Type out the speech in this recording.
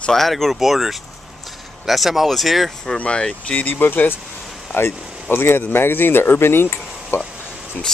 So I had to go to Borders. Last time I was here for my GED book list, I was looking at this magazine, the Urban Ink. But some